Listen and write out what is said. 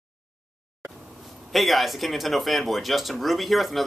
Hey guys, the King Nintendo fanboy, Justin Berube here with another